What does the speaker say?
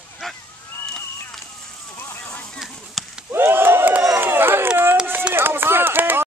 Oh, shit!